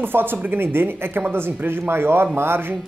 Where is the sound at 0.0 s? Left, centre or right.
Right.